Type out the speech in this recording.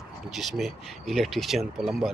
जिसमें electrician, plumber.